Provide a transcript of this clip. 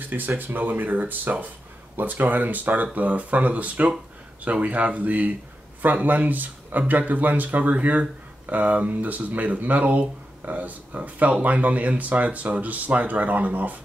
66mm itself. Let's go ahead and start at the front of the scope. So we have the front lens, objective lens cover here. This is made of metal, felt lined on the inside, so it just slides right on and off.